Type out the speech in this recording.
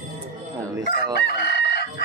Mau beli sawah.